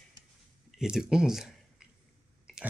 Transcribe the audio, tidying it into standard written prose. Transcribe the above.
Et de 11.